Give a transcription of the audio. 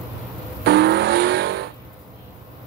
(no speech)